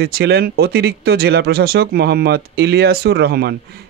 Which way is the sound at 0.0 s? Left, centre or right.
Right.